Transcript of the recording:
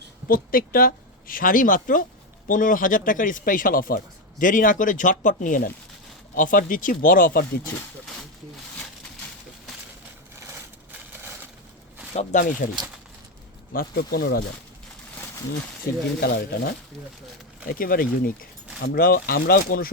প্রত্যেকটা শাড়ি মাত্র 15,000 টাকার স্পেশাল অফার। দেরি না করে ঝটপট নিয়ে নেন। অফার দিচ্ছি, বড় অফার দিচ্ছি। সব দামি শাড়ি মাত্র 15,000। Sea green colour এটা না, একেবারে ইউনিক। আমরাও কোনো।